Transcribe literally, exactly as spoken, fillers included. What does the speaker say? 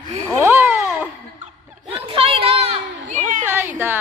哦，我们可以的，我们可以的。